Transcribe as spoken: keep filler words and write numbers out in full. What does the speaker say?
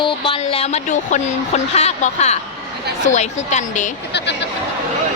บอลแล้วมาดูคนคนภาคบอค่ะ สวยคือกันเด้